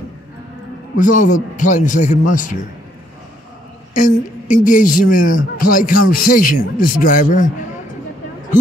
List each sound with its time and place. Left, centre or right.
0.9 s a man's voice: left
4.5 s a man's voice: left